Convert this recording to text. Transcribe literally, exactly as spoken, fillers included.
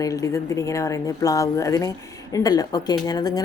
ഇതെന്തിനിങ്ങനെ പറയുന്നത്, പ്ലാവ് അതിന് ഉണ്ടല്ലോ. ഓക്കെ, ഞാനതിങ്ങനെ.